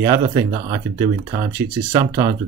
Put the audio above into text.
The other thing that I can do in timesheets is sometimes with